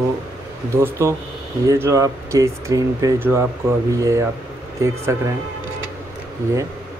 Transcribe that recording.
तो दोस्तों ये जो आपके स्क्रीन पे जो आपको अभी ये आप देख सक रहे हैं, ये।